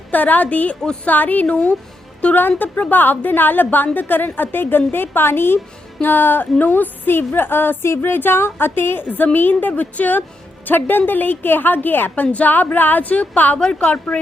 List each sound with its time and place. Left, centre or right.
0.1 s a woman's voice: left
2.2 s speech: left
2.6 s a woman's voice: left
9.0 s a woman's voice: left
13.7 s speech: left